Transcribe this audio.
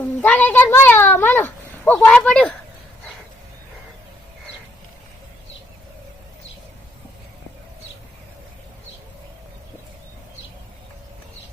તારે કે માનો કો કોઈ પડ્યું.